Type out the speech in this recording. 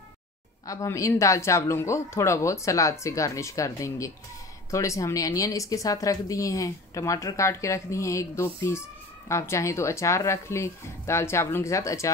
अब हम इन दाल चावलों को थोड़ा बहुत सलाद से गार्निश कर देंगे। थोड़े से हमने अनियन इसके साथ रख दिए हैं, टमाटर काट के रख दिए हैं 1-2 पीस। आप चाहें तो अचार रख लें, दाल चावलों के साथ अचार।